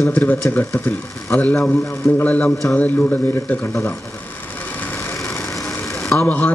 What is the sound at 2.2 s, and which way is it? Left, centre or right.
Speech, left.